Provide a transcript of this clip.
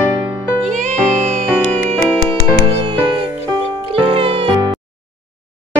Yay!